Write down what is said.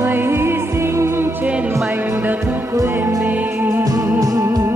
Hy sinh trên mảnh đất quê mình.